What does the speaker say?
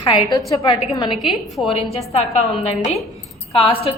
Height వచ్చేపాటికి మనకి 4 inches దాకా ఉందండి. కాస్ట్.